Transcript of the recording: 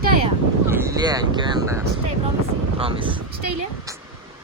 ഇല്ല, എനിക്ക് വേണ്ട. പ്രോമിസ്. ഇഷ്ടായില്ല?